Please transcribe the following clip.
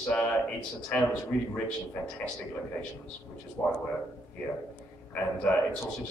It's a town that's really rich in fantastic locations, which is why we're here. And it's also